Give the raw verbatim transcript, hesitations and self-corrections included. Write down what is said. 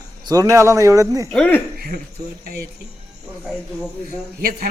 चोर नाही आला ना एवढ्यात नाही? चोर काय येते हेच.